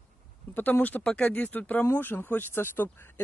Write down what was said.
Потому что пока действует промоушен, хочется, чтобы